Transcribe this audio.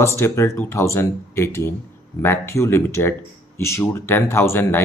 1st April 2018, Matthew Limited issued 10,900